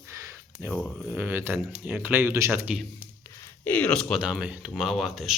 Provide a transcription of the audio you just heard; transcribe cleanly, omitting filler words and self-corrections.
ten kleju do siatki i rozkładamy. Tu mała też.